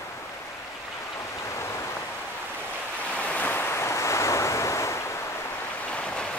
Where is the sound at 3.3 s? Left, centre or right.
Left.